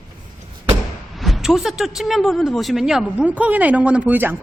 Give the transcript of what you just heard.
조수석 쪽 측면 부분도 보시면요, 뭐 문콕이나 이런 거는 보이지 않고.